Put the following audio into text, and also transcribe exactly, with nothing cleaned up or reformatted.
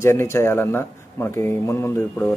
Journey చేయాలన్నా మనకి మున్ముందు ఇప్పుడు.